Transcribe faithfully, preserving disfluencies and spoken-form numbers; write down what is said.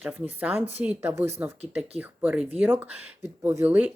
Штрафні санкції та висновки таких перевірок відповіли.